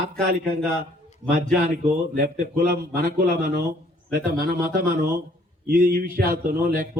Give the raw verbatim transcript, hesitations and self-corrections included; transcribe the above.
తాత్కాలికంగా మద్యానికో, లేకపోతే కులం మన కులమనో, లేకపోతే మన మతమనో, ఈ ఈ విషయాలతోనో లేకపోతే.